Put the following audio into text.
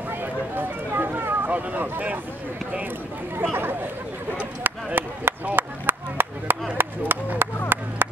Oh, no, Cam can shoot. Cam can shoot. Hey, it's tall.